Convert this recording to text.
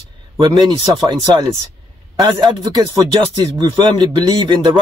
where many suffer in silence. As advocates for justice, we firmly believe in the